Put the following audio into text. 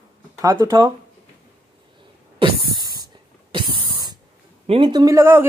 हाथ उठाओ। मिमी तुम भी लगाओगे?